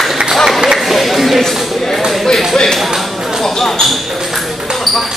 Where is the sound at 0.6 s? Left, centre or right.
Centre.